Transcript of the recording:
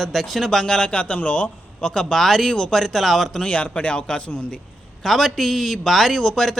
దక్షిణ బంగాళాఖాతంలో ఒక భారీ ఉపరితల ఆవర్తనం ఏర్పడే అవకాశం ఉంది. కాబట్టి ఈ భారీ ఉపరితల